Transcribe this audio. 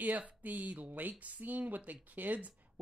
If the lake scene with the kids